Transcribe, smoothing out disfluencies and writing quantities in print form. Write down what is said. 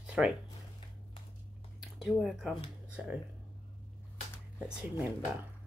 Three to work on. So let's remember.